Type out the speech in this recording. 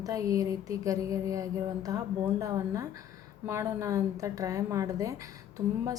ಈ ರೀತಿ ಗರಿ ಗರಿಯಾಗಿರುವಂತಹ ಬೋಂಡವನ್ನು ಮಾಡೋಣ ಅಂತ ಟ್ರೈ ಮಾಡಿದೆ. ತುಂಬ.